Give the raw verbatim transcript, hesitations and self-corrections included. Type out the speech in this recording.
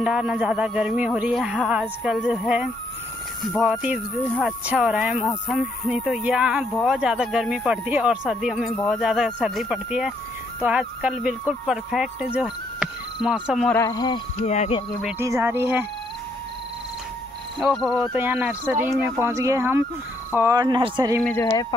ठंडा ना ज़्यादा गर्मी हो रही है। आजकल जो है बहुत ही अच्छा हो रहा है मौसम, नहीं तो यहाँ बहुत ज़्यादा गर्मी पड़ती है और सर्दियों में बहुत ज़्यादा सर्दी पड़ती है। तो आजकल बिल्कुल परफेक्ट जो मौसम हो रहा है। ये आगे आगे बेटी जा रही है। ओहो, तो यहाँ नर्सरी में पहुँच गए हम और नर्सरी में जो है।